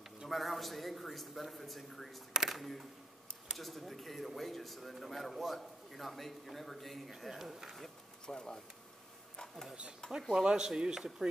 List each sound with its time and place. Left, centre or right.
0.3 s speech: centre
7.7 s speech: centre
10.3 s a man's voice: centre